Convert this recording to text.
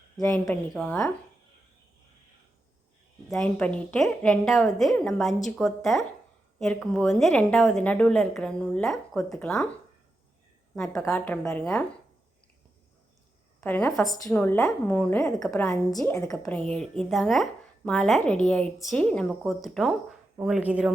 Join பண்ணிக்கோங்க. Join பண்ணிவிட்டு ரெண்டாவது நம்ம 5 கோத்தை இருக்கும்போது வந்து ரெண்டாவது நடுவில் இருக்கிற நூலில் கோத்துக்கலாம். நான் இப்போ காட்டுறேன் பாருங்கள். பாருங்கள், ஃபஸ்ட்டு நூலில் 3, அதுக்கப்புறம் 5, அதுக்கப்புறம் 7. இதாங்க மாலை ரெடி ஆயிடுச்சு. நம்ம கோத்துட்டோம். உங்களுக்கு இது ரொம்ப